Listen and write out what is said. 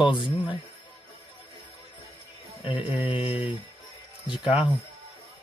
Sozinho, né? De carro.